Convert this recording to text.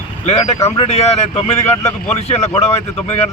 లేదంటే కంప్లీట్ చేయాలి. 9 గంటలకు పోలీస్ స్టేషన్లో గొడవ అయితే 9 గంటలకు.